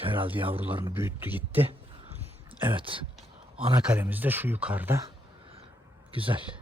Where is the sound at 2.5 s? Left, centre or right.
Right.